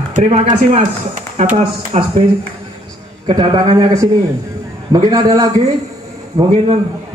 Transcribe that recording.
Terima kasih Mas atas aspek kedatangannya ke sini. Mungkin ada lagi? Mungkin.